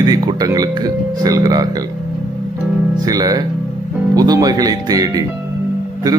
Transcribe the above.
கூட்டங்களுக்கு செல்கிறார்கள். சில புதுமைகளை தேடி.